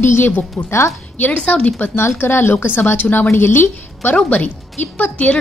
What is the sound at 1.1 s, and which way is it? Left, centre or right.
Speech, left.